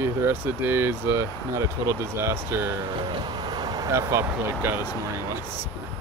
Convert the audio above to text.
The rest of the day is not a total disaster or F up like this morning was.